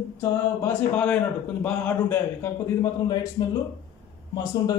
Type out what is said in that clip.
చాలా బాగా అయినట్టు కొంచెం బాగా హార్డ్ ఉంటాయి అవి. కాకపోతే ఇది మాత్రం లైట్ స్మెల్ మస్తు ఉంటుంది.